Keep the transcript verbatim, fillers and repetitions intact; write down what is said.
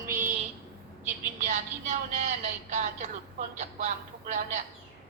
มีจิตวิญญาณที่แน่วแน่ในการจะหลุดพ้นจากความทุกข์แล้วเนี่ย